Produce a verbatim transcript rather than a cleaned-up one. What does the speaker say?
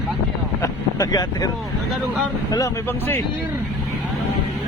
Gutter. Hala, may bangsi.